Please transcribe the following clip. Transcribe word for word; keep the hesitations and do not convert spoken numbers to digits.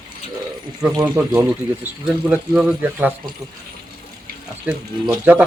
উপরে পর্যন্ত জল উঠে গেছে। স্টুডেন্টগুলো কীভাবে গিয়ে ক্লাস করতো? আজকে লজ্জা।